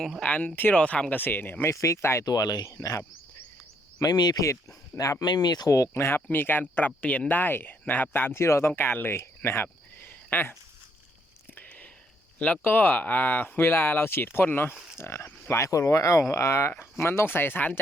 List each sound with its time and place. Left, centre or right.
0.2 s speech: centre
1.2 s speech: left
1.7 s speech: left
2.2 s speech: left
2.7 s speech: left
4.0 s speech: left
4.9 s speech: left
5.2 s speech: left
5.7 s speech: left
11.5 s a sound: centre
12.4 s speech: centre